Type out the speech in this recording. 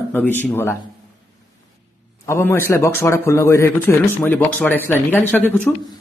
नबिर्सिनुहोला। अब म यसलाई बक्सबाट खोल्न गइरहेको छु। हेर्नुहोस्, मैले बक्सबाट यसलाई निकालिसकेको छु।